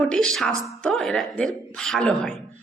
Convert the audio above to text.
স্বাস্থ্য এদের ভালো হয়।